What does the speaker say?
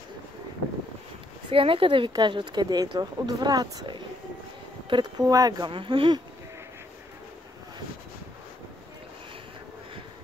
Сега нека да ви кажа откъде идва. От Враца е. Предполагам.